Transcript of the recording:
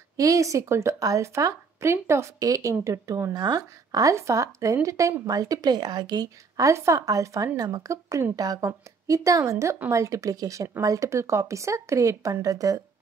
A is equal to alpha print of A into 2னா alpha ரெண்டு time multiply ஆகி alpha ஆல்ஃபான்னு நமக்கு print ஆகும். இதுதான் வந்து மல்டிப்ளிகேஷன், மல்டிபிள் காப்பீஸை க்ரியேட் பண்ணுறது.